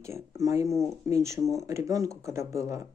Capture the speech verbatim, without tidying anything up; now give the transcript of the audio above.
Моему меньшему ребенку, когда было.